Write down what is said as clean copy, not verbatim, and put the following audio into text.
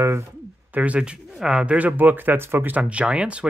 There's a book that's focused on giants,